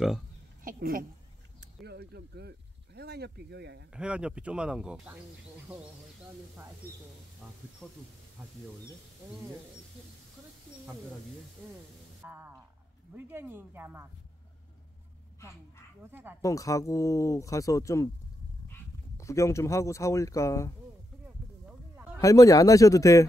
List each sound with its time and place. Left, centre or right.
0.7 s a woman's voice: right
3.9 s speech: centre
12.2 s music: centre
13.1 s speech: centre
16.0 s speech: centre
16.3 s speech: centre
21.6 s a sound: centre
22.2 s speech: centre